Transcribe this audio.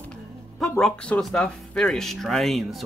Pub rock sort of stuff, very Australian sort